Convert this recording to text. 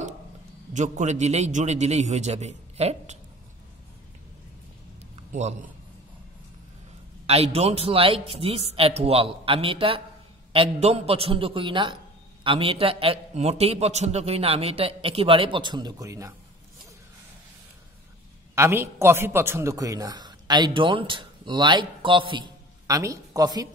যোগ করে দিলেই, জুড়ে দিলেই হয়ে যাবে at all. I don't like this at all. আমি এটা একদম পছন্দ করি না, আমি এটা মোটেই পছন্দ করি না, আমি এটা একেবারে পছন্দ করি না। আমি কফি পছন্দ করি না। I don't like coffee. আমি কফি।